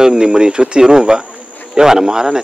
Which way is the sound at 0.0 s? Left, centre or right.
Centre.